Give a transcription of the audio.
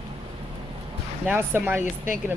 Now somebody is thinking